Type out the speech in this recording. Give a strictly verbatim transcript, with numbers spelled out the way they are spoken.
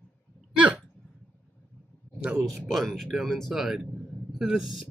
Yeah. That little sponge down inside. Little